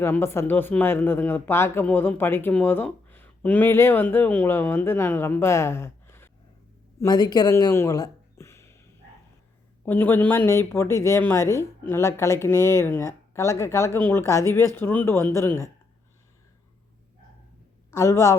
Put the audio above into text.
ரொம்ப சந்தோஷமாக இருந்ததுங்க. அதை பார்க்கும் போதும் படிக்கும் போதும் உண்மையிலே வந்து உங்களை வந்து நான் ரொம்ப மதிக்கிறேங்க உங்களை. கொஞ்சம் கொஞ்சமாக நெய் போட்டு இதே மாதிரி நல்லா கலக்கினே இருங்க. கலக்க கலக்க உங்களுக்கு அதுவே சுருண்டு வந்துருங்க அல்வா.